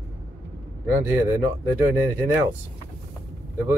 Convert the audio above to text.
Round here, they're doing anything else. They're